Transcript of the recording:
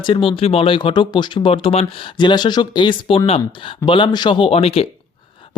রাজ্যের মন্ত্রী মলয় ঘটক, পশ্চিম বর্ধমান জেলাশাসক এস পোন্নাম বলাম সহ অনেকে।